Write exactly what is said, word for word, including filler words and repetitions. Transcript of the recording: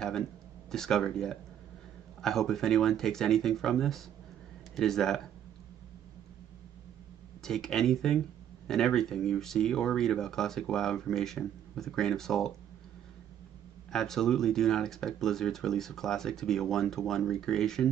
Haven't discovered yet. I hope if anyone takes anything from this, it is that take anything and everything you see or read about Classic WoW information with a grain of salt. Absolutely do not expect Blizzard's release of Classic to be a one-to-one recreation.